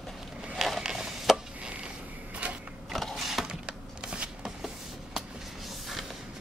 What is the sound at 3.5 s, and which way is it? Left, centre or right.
Shuffling cards, centre.